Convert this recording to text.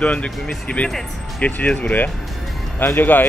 Döndük mü mis gibi geçeceğiz buraya. Bence gayet.